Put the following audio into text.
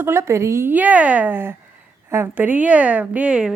பெரிய பெரிய அப்படியே.